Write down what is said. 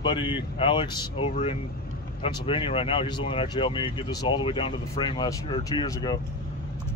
Buddy Alex over in Pennsylvania right now, he's the one that actually helped me get this all the way down to the frame last year or 2 years ago.